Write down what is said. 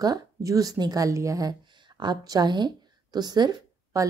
का जूस निकाल लिया है। आप चाहें तो सिर्फ।